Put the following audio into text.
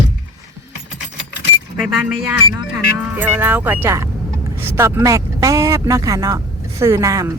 ไปบ้านแม่ย่าเนาะค่ะเนาะเดี๋ยวเราก็จะ stop แม็กแป๊บเนาะค่ะเนาะซื้อน้ำ